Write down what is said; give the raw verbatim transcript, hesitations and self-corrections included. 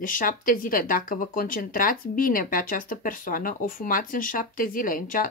De șapte zile. Dacă vă concentrați bine pe această persoană, o fumați în șapte zile. În cea,